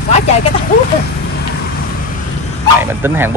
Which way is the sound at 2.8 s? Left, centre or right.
Centre.